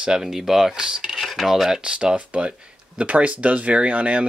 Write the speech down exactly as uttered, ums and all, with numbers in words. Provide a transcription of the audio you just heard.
seventy bucks and all that stuff, but the price does vary on Amazon.